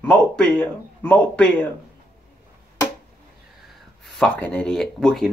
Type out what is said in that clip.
Malt beer, malt beer. Fucking idiot. Wookiee.